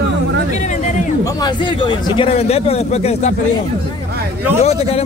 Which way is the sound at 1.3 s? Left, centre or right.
Centre.